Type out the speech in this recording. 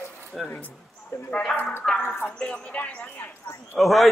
จำของเดิมไม่ได้แล้วเนี่ย โอ้ย